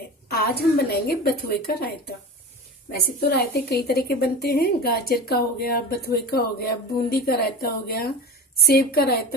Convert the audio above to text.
आज हम बनाएंगे बथुए का रायता। वैसे तो रायते कई तरह के बनते हैं, गाजर का हो गया, बथुए का हो गया, बूंदी का रायता हो गया, सेब का रायता।